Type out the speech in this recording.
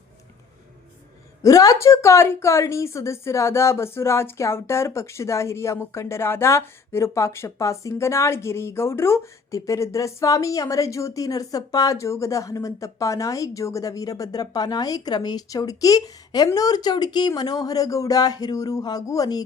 ರಾಜ್ಯ ಕಾರ್ಯಕಾರಿಣಿ ಸದಸ್ಯರಾದ ಬಸವರಾಜ್ ಕ್ಯಾವಟರ್, ಪಕ್ಷದ ಹಿರಿಯ ಮುಖಂಡರಾದ ವಿರೂಪಾಕ್ಷಪ್ಪ ಸಿಂಗನಾಳ್, ಗಿರಿಗೌಡ್ರು, ತಿಪ್ಪೇರುದ್ರಸ್ವಾಮಿ, ಅಮರಜ್ಯೋತಿ ನರಸಪ್ಪ, ಜೋಗದ ಹನುಮಂತಪ್ಪ ನಾಯ್ಕ್, ಜೋಗದ ವೀರಭದ್ರಪ್ಪ ನಾಯ್ಕ್, ರಮೇಶ್ ಚೌಡ್ಕಿ, ಎಮ್ನೂರ್ ಚೌಡ್ಕಿ, ಮನೋಹರಗೌಡ ಹಿರೂರು ಹಾಗೂ ಅನೇಕ.